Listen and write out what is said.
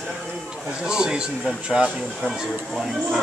Has this season been choppy in terms of your playing time?